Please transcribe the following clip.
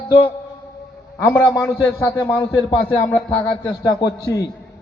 আমরা মানুষের সাথে মানুষের পাশে আমরা থাকার চেষ্টা করছি।